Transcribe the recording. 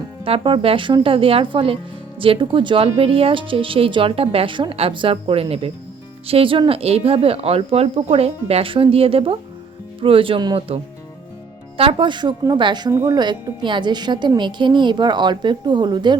তারপর বেসনটা দেওয়ার ফলে যেটুকু জল বেরিয়ে আসছে সেই জলটা বেসন অ্যাবজর্ব করে নেবে। সেই জন্য এইভাবে অল্প অল্প করে বেসন দিয়ে দেব প্রয়োজন মতো। তারপর শুকনো বেসনগুলো একটু পেঁয়াজের সাথে মেখে নিয়ে এবার অল্প একটু হলুদের।